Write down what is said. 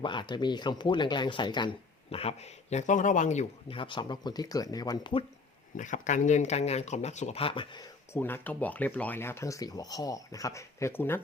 ว่าอาจจะมีคำพูดแรงๆใส่กันนะครับ ยังต้องระวังอยู่นะครับสำหรับคนที่เกิดในวันพุธนะครับ การเงินการงานความรักสุขภาพครูนัทก็บอกเรียบร้อยแล้วทั้ง 4 หัวข้อนะครับแต่ครูนัท